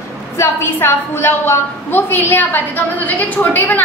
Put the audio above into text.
Fluffy सा फूला हुआ, वो फील नहीं आ पाती। तो हमने सोचा कि छोटे ही बना।